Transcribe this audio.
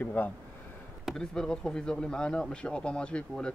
بغاهم. بالنسبة لل rétroviseur اللي معانا ماشي اوتوماتيك ولا.